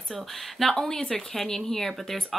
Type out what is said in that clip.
So not only is there canyon here, but there's